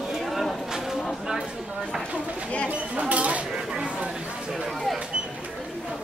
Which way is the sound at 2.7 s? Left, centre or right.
Right.